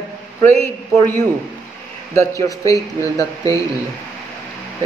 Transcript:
Prayed for you that your faith will not fail.